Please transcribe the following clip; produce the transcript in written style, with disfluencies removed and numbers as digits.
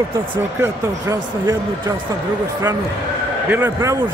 Lopta se okretao čas na jednu, čas na drugu stranu. Bilo je pravo.